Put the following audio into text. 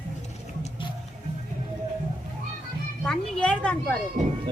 தண்ணி ஏறுதான் பாரு.